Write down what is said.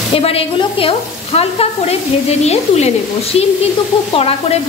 এবার এগুলোকেও হালকা করে ভেজে নিয়ে তুলে নেব। শিম কিন্তু খুব কড়া করে